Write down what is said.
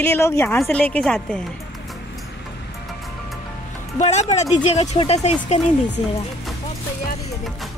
लिए लोग यहाँ से लेके जाते हैं। बड़ा बड़ा दीजिएगा, छोटा सा इसका नहीं दीजिएगा। सब तैयारी है देखो।